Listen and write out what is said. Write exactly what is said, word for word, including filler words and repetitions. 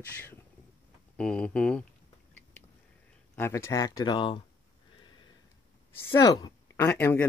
Mm-hmm. I've attacked it all. So, I am gonna